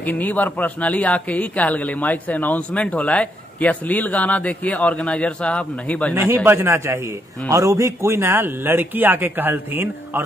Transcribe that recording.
लेकिन ई बार पर्सनली आके ई कहल गेलै, माइक से अनाउंसमेंट होलै कि अश्लील गाना देखिए ऑर्गेनाइजर साहब नहीं बजना चाहिए। नहीं बजना चाहिए। और वो भी कोई ना लड़की आके कहलथिन और